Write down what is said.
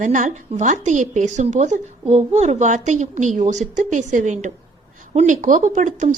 அதனால் வார்த்தையை பேசும்போது ஒவ்வொரு வார்த்தையும் நீ யோசித்து பேச வேண்டும். உன்னை கோபப்படுத்தும்.